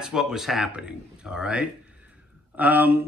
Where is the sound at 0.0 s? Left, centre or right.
Centre.